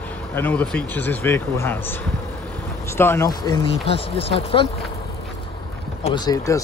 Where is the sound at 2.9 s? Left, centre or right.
Centre.